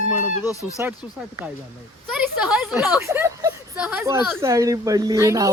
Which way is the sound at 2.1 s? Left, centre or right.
Centre.